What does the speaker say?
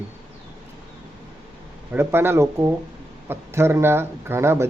હડપ્પાના લોકો પથ્થરના ઘણા બધા.